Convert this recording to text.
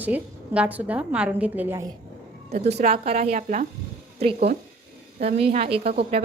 अशी गाठसुद्धा मारून घेतलेली आहे. तर दुसरा आकार आहे आपला त्रिकोण. तर मी ह्या एका कोपऱ्या.